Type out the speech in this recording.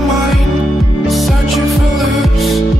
Mind, searching for loops.